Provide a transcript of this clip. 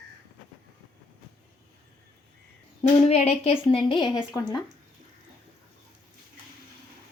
నూనె వేడెక్కేసిందండి, వేసేసుకుంటున్నా.